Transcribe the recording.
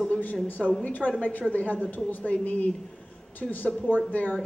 Solution. So we try to make sure they have the tools they need to support their